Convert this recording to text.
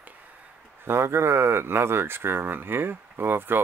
So I've got another experiment here. Well, I've got